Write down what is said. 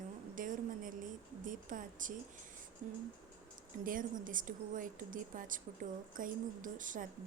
ದೇವ್ರ ಮನೆಯಲ್ಲಿ ದೀಪ ಹಚ್ಚಿ, ದೇವ್ರಿಗೊಂದಿಷ್ಟು ಹೂವು ಇಟ್ಟು ದೀಪ ಹಚ್ಬಿಟ್ಟು ಕೈ ಮುಗಿದು. ಶ್ರದ್ಧೆ.